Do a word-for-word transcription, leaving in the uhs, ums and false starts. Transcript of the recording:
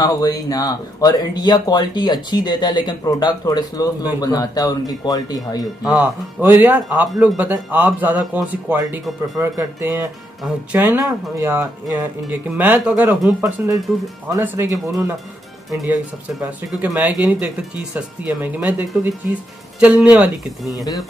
वही ना, और इंडिया क्वालिटी अच्छी देता है लेकिन प्रोडक्ट थोड़े स्लो स्लो बनाता है और उनकी क्वालिटी हाई होती है। हाँ, और यार आप लोग बताएं आप ज़्यादा कौन सी क्वालिटी को प्रेफर करते हैं, चाइना या इंडिया की? मैं तो अगर हूँ personal to honest रह के बोलूँ ना, इंडिया की सबसे बेस्ट है, क्योंकि मैं ये नहीं देखता चीज़ सस्ती है महंगी, मैं देखता हूँ कि चीज़ चलने वाली कितनी है। बिल्कुल।